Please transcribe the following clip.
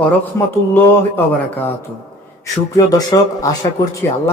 রহমতুল্লাহ আবরাকাত। সুপ্রিয় দর্শক, আশা করছি আল্লাহ।